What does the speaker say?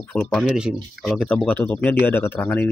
Fuel pumpnya di sini. Kalau kita buka tutupnya dia ada keterangan ini.